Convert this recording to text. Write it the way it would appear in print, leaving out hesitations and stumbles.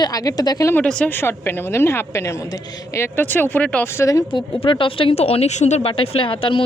আগেরটা দেখালাম, ওটা হচ্ছে শর্ট প্যান্টের মধ্যে, মানে হাফ প্যান্টের মধ্যে। এই একটা হচ্ছে উপরে টপসটা দেখেন, উপরে টপসটা কিন্তু অনেক সুন্দর বাটারফ্লাই হাতার মধ্যে।